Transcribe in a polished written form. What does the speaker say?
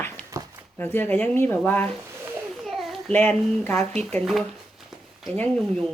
บางเทื่อก็ยังมีแบบว่า แล่นขาฟิตกันอยู่ ก็ยังยุ่งๆ